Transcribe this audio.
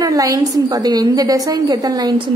லைன்ஸ்ன்னு பார்த்தீங்கன்னா இந்த டிசைனுக்கு எத்தனை லைன்ஸ்ன்னு.